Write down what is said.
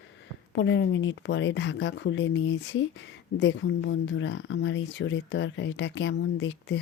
15 minute পরে ঢাকা খুলে নিয়েছি। দেখুন বন্ধুরা, আমার এই এঁচোড়ের তরকারিটা কেমন দেখতে।